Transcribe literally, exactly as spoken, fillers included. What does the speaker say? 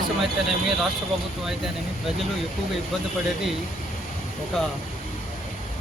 అయితేనేమి, రాష్ట్ర ప్రభుత్వం అయితేనేమి, ప్రజలు ఎక్కువగా ఇబ్బంది పడేది ఒక.